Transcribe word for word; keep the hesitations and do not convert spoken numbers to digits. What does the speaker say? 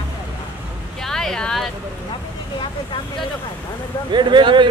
क्या यार, यहाँ पे देखिए, यहाँ पे सामने। Wait wait wait.